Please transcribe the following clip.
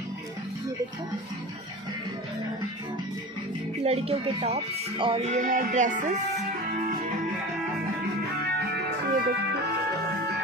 ये देखो लड़कियों के टॉप्स और ये है ड्रेसेस। ये देखो।